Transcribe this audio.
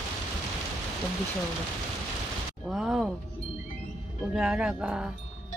눈부셔. 와우, 우리 아라가.